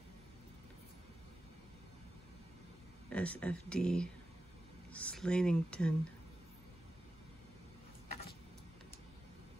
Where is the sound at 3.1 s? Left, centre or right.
Centre.